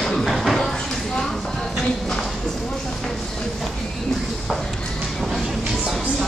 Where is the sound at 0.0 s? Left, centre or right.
Centre.